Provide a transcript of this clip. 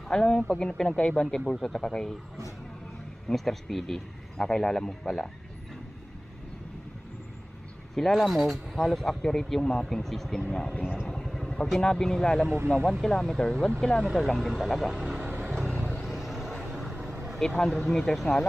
Alam mo yung pag pinagkaiban kay Bulso at saka kay Mr. Speedy, kay Lalamove pala. Si Lalamove, halos accurate yung mapping system niya. Tingnan mo. Pag sinabi ni Lalamove na 1 kilometer, 1 kilometer lang din talaga. 800 meters nga lang.